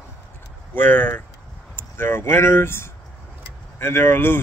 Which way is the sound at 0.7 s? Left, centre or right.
Left.